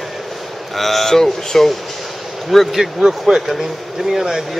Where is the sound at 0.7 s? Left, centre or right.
Centre.